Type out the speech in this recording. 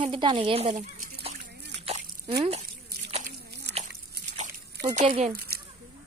টানি গিয়ে বেলে। উইকের গেন।